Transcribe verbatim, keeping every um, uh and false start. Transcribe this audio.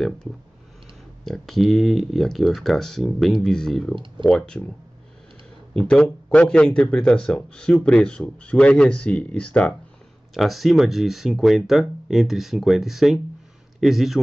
Exemplo. Aqui e aqui vai ficar assim, bem visível. Ótimo. Então, qual que é a interpretação? Se o preço, se o R S I está acima de cinquenta, entre cinquenta e cem, existe um